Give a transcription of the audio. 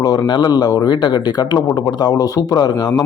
ஒரு நிழல்ல ஒரு வீட்டை கட்டி கட்டில் போட்டு படுத்தா அவ்வளோ சூப்பராக இருக்குங்க. அந்த.